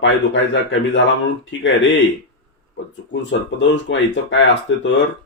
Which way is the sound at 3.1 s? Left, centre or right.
Left.